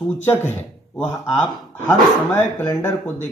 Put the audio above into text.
सूचक है, वह आप हर समय कैलेंडर को देख।